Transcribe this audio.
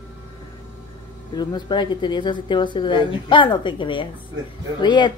Pero no es para que te rías así, te va a hacer daño. Ah, no te creas. Ríete.